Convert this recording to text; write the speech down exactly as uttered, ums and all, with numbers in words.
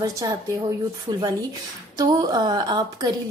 चाहते हो यूथफुल वाली, तो आप करी।